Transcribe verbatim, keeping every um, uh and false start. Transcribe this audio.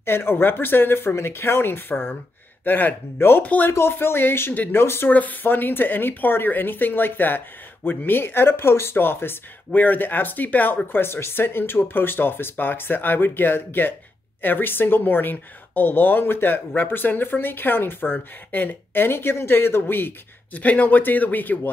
And a representative from an accounting firm that had no political affiliation, did no sort of funding to any party or anything like that, would meet at a post office where the absentee ballot requests are sent into a post office box that I would get, get every single morning, along with that representative from the accounting firm. And any given day of the week, depending on what day of the week it was,